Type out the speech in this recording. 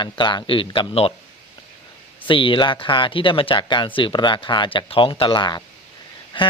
กลางอื่นกำหนด 4. ราคาที่ได้มาจากการสืบราคาจากท้องตลาด